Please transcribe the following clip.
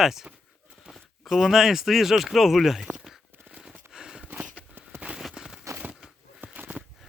Коло неї стоїш, аж кров гуляє.